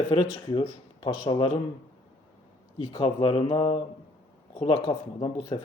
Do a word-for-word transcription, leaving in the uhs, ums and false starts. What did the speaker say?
Sefere çıkıyor. Paşaların ikazlarına kulak asmadan bu sefer.